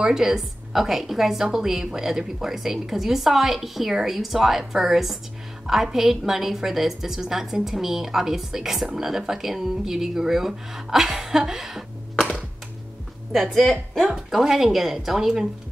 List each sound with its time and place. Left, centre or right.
0.0 s a woman's voice: centre
13.5 s speech: centre
14.1 s a woman's voice: centre